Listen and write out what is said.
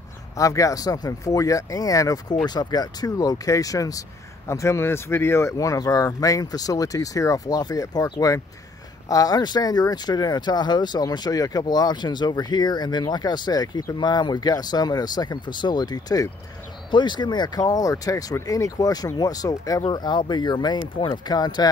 I've got something for you, and of course I've got two locations. I'm filming this video at one of our main facilities here off Lafayette Parkway. I understand you're interested in a Tahoe, so I'm going to show you a couple options over here, and then like I said, keep in mind we've got some at a second facility too. Please give me a call or text with any question whatsoever. I'll be your main point of contact.